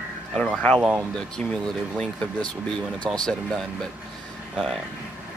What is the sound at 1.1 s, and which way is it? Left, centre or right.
Speech, centre.